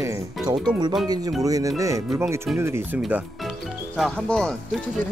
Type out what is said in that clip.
자, 어떤 물방개인지 모르겠는데 물방개 종류들이 있습니다. 자, 한번 뜰채질.